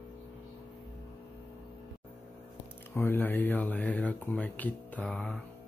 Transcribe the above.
Olha aí, galera, como é que tá.